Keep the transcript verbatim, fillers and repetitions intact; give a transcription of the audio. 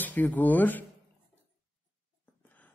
Fiqur.